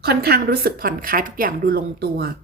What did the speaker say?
ค่อนข้างรู้สึกผ่อนคลายทุกอย่างดูลงตัว